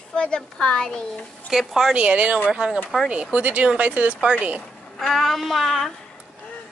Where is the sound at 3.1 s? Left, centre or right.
Right.